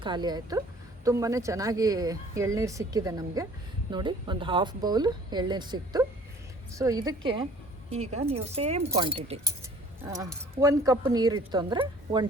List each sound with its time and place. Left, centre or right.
0.0 s a woman's voice: centre